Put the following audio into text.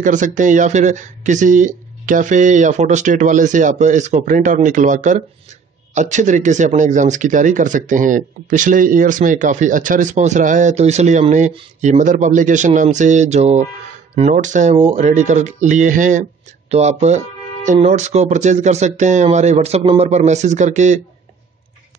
कर सकते हैं या फिर किसी कैफ़े या फ़ोटोस्टेट वाले से आप इसको प्रिंट आउट निकलवा कर अच्छे तरीके से अपने एग्ज़ाम्स की तैयारी कर सकते हैं। पिछले ईयर्स में काफ़ी अच्छा रिस्पांस रहा है, तो इसलिए हमने ये मदर पब्लिकेशन नाम से जो नोट्स हैं वो रेडी कर लिए हैं। तो आप इन नोट्स को परचेज़ कर सकते हैं हमारे व्हाट्सएप नंबर पर मैसेज करके।